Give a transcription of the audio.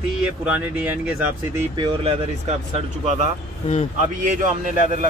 थी ये पुराने डिजाइन के हिसाब से थी, प्योर लेदर इसका सड़ चुका था। अब ये जो हमने लेदर।